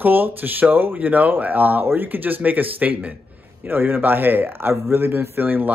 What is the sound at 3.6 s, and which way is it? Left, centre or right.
Speech, right.